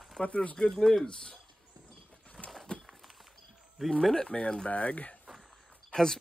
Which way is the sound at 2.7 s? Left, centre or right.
Left.